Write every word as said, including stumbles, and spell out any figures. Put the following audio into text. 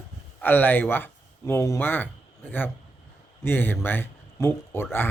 อะไรวะ งงมากนะครับ นี่เห็นไหมมุกอดอา